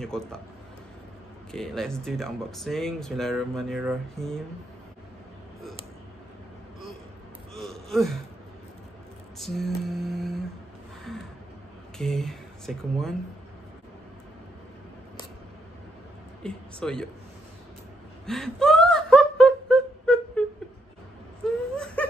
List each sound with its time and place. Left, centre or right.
0.0 s speech: centre
1.5 s speech: centre
7.5 s gasp: centre
9.4 s lullaby: centre
12.0 s speech: centre
16.4 s speech: centre
18.2 s whimper: centre
22.0 s laughter: centre